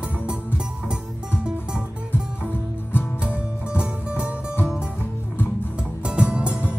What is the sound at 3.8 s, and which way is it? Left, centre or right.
Music, centre.